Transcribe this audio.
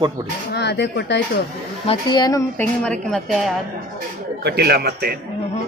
ಕೊಟ್ಬಿಡಿ. ಹಾಂ, ಅದೇ ಕೊಟ್ಟಾಯ್ತು. ಮತ್ತೆ ಏನು ತೆಂಗಿನ ಮರಕ್ಕೆ ಮತ್ತೆ ಕಟ್ಟಿಲ್ಲ ಮತ್ತೆ. ಹ್ಞೂ.